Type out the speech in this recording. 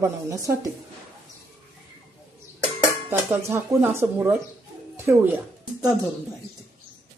बनवण्यासाठी. तर आता झाकून असं मुरत ठेवूया, धरून राहते.